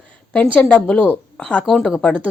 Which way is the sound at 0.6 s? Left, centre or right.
Centre.